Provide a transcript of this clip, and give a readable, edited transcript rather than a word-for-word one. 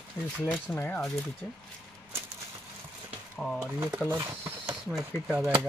ये स्लेट्स में है आगे पीछे, और ये कलर्स में किट आ जाएगा।